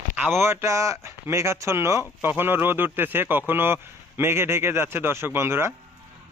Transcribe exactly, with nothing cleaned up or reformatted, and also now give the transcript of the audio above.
আবহাওয়াটা মেঘাচ্ছন্ন, কখনো রোদ উঠতেছে, কখনো মেঘে ঢেকে যাচ্ছে দর্শক বন্ধুরা।